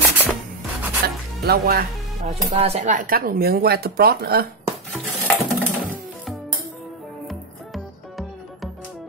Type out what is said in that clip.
Lau qua và chúng ta sẽ lại cắt một miếng weatherboard nữa.